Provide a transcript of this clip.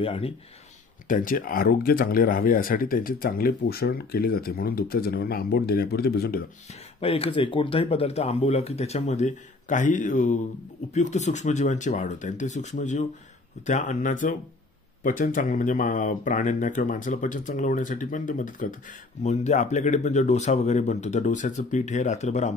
आणि त्यांचे आरोग्य चांगले राहावे यासाठी त्यांचे चांगले पोषण केले जाते. म्हणून दुभत्या जनावरांना आंबवून देण्यापूर्वी ते भिजवून ठेवतात. एकच आहे, कोणताही पदार्थ आंबवला की त्याच्यामध्ये काही उपयुक्त सूक्ष्मजीवांची वाढ होते आणि ते सूक्ष्मजीव त्या अन्नाचं पचन चांगलं, म्हणजे प्राण्यांना किंवा माणसाला पचन चांगलं होण्यासाठी पण ते मदत करतात. म्हणजे आपल्याकडे पण जे डोसा वगैरे बनतो त्या डोस्याचं पीठ हे रात्रभर.